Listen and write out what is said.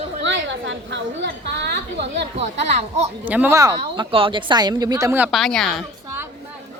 ไม่ว่าสันเผาเฮือนป้าคือว่าเฮือนก่อตะหลังอ้อมอยู่ อย่ามาเว้า มะกอกอยากใส่มันอยู่มีแต่เมื่อป้าหญ้า